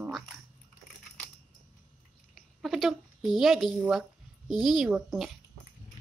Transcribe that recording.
Apa dong? Iya, ada iwak. Iya, iwaknya.